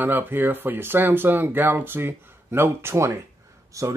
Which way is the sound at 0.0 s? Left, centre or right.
Right.